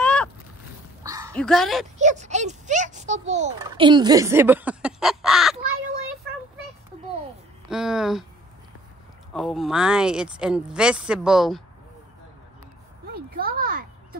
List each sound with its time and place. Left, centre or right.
0.0 s rowboat: centre
1.0 s dog: centre
1.3 s speech: centre
2.0 s a child's voice: centre
7.7 s speech: centre
9.3 s speech: centre
13.1 s a sound: right